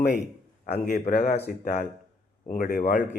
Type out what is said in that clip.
உண்மை அங்கே பிரகாசித்தால் உங்களுடைய வாழ்க்கை.